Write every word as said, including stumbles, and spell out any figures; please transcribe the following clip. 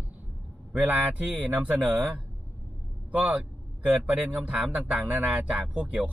เวลาที่นำเสนอ ก็เกิดประเด็นคำถามต่างๆ นานาจากผู้เกี่ยว